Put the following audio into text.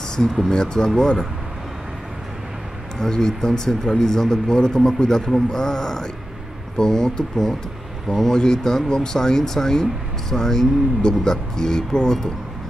5 metros agora. Ajeitando, centralizando agora. Tomar cuidado para não... Ai. Pronto, pronto. Vamos ajeitando, vamos saindo, saindo, saindo daqui aí, pronto.